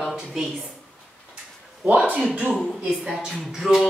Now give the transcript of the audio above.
About this. What you do is that you draw.